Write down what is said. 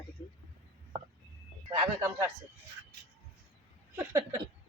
আগে কাম সারছে।